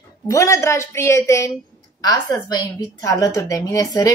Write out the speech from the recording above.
Bună, dragi prieteni! Astăzi vă invit alături de mine să